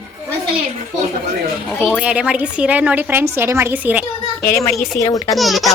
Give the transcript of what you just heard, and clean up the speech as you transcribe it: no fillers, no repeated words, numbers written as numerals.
ಓಹೋ, ಎಡೆ ಮಡ್ಗಿ ಸೀರೆ ನೋಡಿ ಫ್ರೆಂಡ್ಸ್, ಎಡೆ ಮಡ್ಗಿ ಸೀರೆ, ಎಡೆ ಮಡ್ಗಿ ಸೀರೆ ಉಟ್ಕೊಂಡು ಮುಗಿತಾವ.